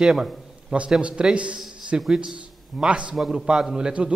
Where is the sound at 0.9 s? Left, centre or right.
Right.